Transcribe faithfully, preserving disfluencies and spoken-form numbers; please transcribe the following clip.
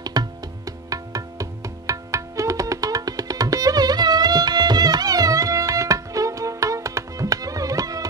(no speech)